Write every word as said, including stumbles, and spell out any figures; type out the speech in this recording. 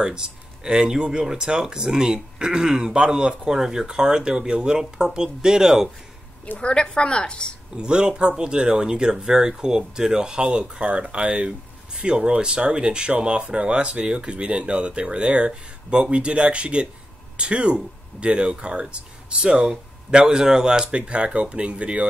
And you will be able to tell because in the bottom left corner of your card there will be a little purple Ditto. You heard it from us. Little purple Ditto, and you get a very cool Ditto holo card. I feel really sorry we didn't show them off in our last video because we didn't know that they were there, but we did actually get two Ditto cards. So that was in our last big pack opening video.